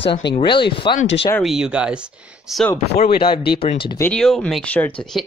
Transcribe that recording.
Something really fun to share with you guys. So before we dive deeper into the video, make sure to hit